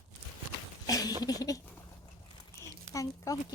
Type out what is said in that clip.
ตั้งกล้อง